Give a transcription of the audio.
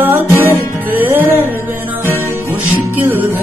तेरे बिना मुश्किल।